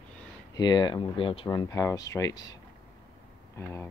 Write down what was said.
here, and we'll be able to run power straight.